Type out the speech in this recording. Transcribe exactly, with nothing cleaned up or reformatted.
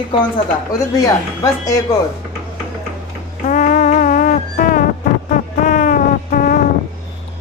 कौन सा था उदित भैया? बस एक और।